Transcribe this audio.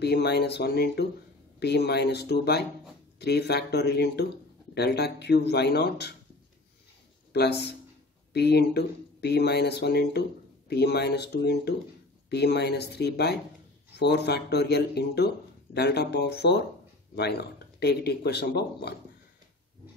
P minus 1 into P minus 2 by 3 factorial into delta cube y naught plus P into P minus 1 into P minus 2 into P minus 3 by 4 factorial into delta power 4 y naught. Take it equation number 1.